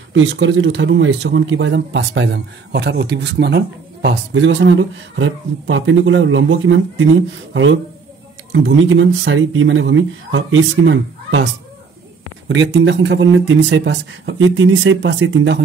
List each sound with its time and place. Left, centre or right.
0.1 s speech: right
8.5 s speech: right
12.4 s speech: right